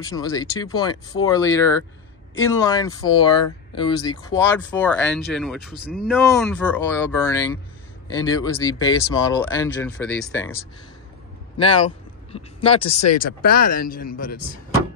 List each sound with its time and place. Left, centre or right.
0.0 s speech: centre